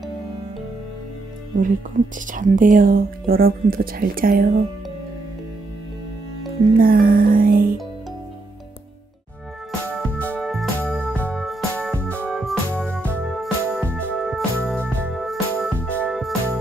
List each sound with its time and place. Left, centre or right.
2.3 s speech: right
6.8 s music: right
9.7 s music: centre
12.1 s organ: centre
13.1 s music: centre